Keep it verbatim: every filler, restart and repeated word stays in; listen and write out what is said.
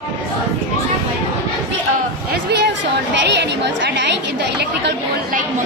We, uh, as we have shown, many animals are dying in the electrical pole like.